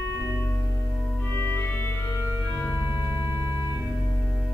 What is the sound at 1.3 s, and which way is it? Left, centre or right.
Music, left.